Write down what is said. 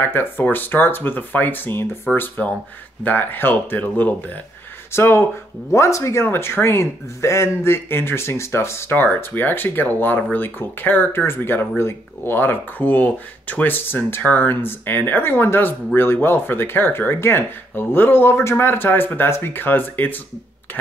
That Thor starts with the fight scene, the first film, that helped it a little bit. So once we get on the train, then the interesting stuff starts. We actually get a lot of really cool characters. We got a lot of cool twists and turns, and everyone does really well for the character. Again, a little over dramatized, but that's because it's